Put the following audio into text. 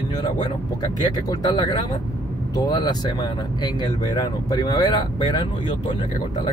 Era bueno, porque aquí hay que cortar la grama todas las semanas en el verano. Primavera, verano y otoño hay que cortar la